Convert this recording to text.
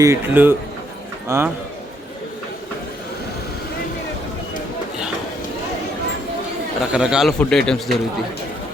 స్వీట్లు, రకరకాల food items దొరుకుతాయి.